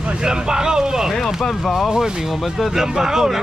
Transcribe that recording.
200个有无？没有办法啊，慧敏，我们这两个过年。